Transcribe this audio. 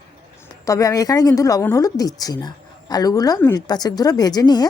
তবে আমি এখানে কিন্তু লবণ হলুদ দিচ্ছি না। আলুগুলো মিনিট 5 ধরে ভেজে নিয়ে।